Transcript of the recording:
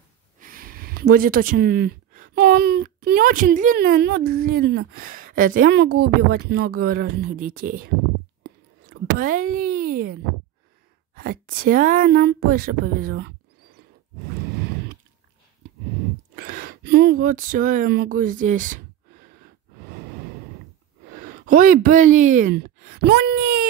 Будет очень... Ну, он не очень длинный, но длинно. Это я могу убивать много разных детей. Блин. Хотя нам больше повезло. Ну вот, все, я могу здесь. Ой, блин. Ну.